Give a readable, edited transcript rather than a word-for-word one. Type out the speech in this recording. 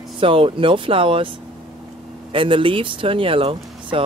So no flowers, and the leaves turn yellow. So.